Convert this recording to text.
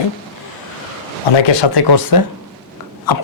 অনেকের সাথে করছে।